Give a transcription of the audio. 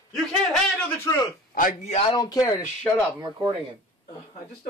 You can't handle the truth! I don't care. Just shut up. I'm recording him. I just